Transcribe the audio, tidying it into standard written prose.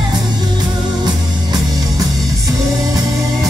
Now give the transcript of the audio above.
(no speech)